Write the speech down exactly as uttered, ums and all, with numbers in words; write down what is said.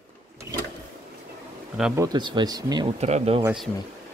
Работать с восьми утра до восьми.